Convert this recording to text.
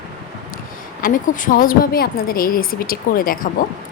আমি খুব সহজভাবে আপনাদের এই রেসিপিটি করে দেখাবো।